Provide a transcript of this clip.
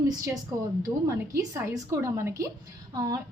Miss చేసుకోవద్దు. మనకి size కూడా మనకి.